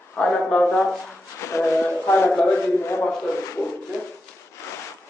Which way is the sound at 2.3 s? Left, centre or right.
Left.